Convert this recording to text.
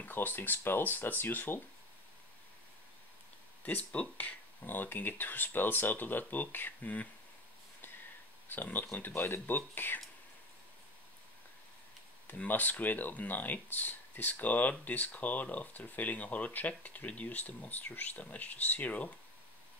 Casting spells, that's useful. This book, well, I can get 2 spells out of that book. So I'm not going to buy the book. The Masquerade of Night. Discard this card after failing a horror check to reduce the monster's damage to 0.